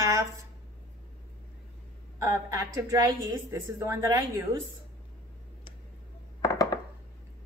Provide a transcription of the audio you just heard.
Half of active dry yeast. This is the one that I use.